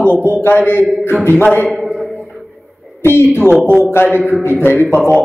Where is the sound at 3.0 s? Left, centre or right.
Left.